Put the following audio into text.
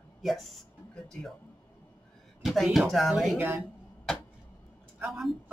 Yes, good deal. Thank you, Good deal. There you darling. go. Oh, I'm